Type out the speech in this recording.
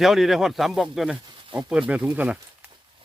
แถวนี้ได้ฮอดสามบล็อกตัวนะเอาเปิดแม่ถุงซะนะ